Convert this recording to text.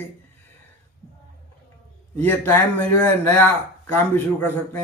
ये टाइम में जो है नया काम भी शुरू कर सकते हैं।